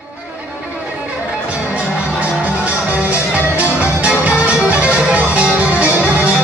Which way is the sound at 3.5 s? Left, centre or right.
Right.